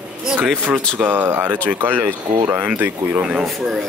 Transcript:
Grapefruit가 아래쪽에 깔려 있고 라임도 있고 이러네요.